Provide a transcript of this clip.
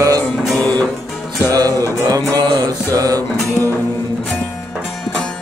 Mı, çağlamasam mı?